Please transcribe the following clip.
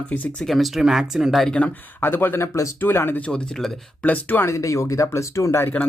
Physics, chemistry, മാത്സിന് ഉണ്ടായിരിക്കണം. അതുപോലെ തന്നെ പ്ലസ് ടുവിലാണ് ഇത് ചോദിച്ചിട്ടുള്ളത്. പ്ലസ് ടു ആണ് ഇതിന്റെ യോഗ്യത. പ്ലസ് ടു ഉണ്ടായിരിക്കണം.